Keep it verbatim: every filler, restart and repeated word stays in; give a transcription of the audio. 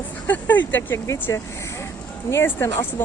I tak jak wiecie, nie jestem osobą.